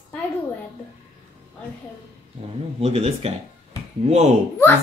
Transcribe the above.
Spider web on him? I don't know. Look at this guy. Whoa. What?